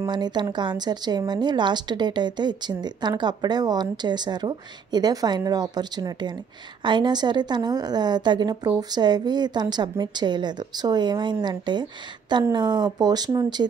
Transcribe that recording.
తనకు ఆన్సర్ చేయమని last date అయితే ఇచ్చింది. తనకు అప్పుడే వార్న్ చేశారు, ఇదే ఫైనల్ ఆపర్చునిటీ అని. అయినా సరే తను తగిన ప్రూఫ్స్ అవి తను సబ్మిట్ చేయలేదు. సో ఏమైందంటే తను పోస్ట్ నుంచి